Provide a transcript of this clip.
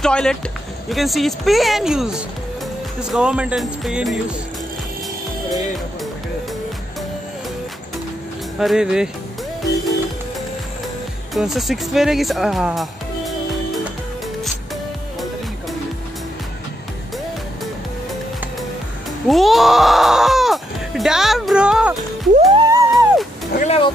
Toilet. You can see it's pay and use. This government and it's pay and use. अरे रे, कौन सा 6th पे है कि हाँ। Oh, damn bro. Woo!